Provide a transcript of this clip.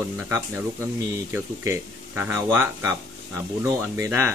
นะครับแนวรุกนั้นมีเคียวสุเกะทาฮาวะกับบูโน่อันเบดา